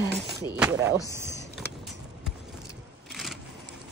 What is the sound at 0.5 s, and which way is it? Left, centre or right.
Speech, centre.